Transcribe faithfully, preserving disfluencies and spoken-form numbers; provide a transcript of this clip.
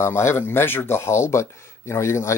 Um, I haven't measured the hull, but you know, you can, I